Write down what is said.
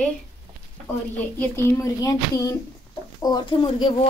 और ये 3 मुर्गियाँ, 3 और थे मुर्गे वो।